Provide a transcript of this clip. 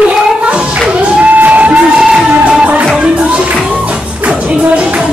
है।